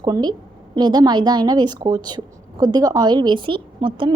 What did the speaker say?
లేదా మైదా అయినా వేసుకోవచ్చు. కొద్దిగా ఆయిల్ వేసి మొత్తం.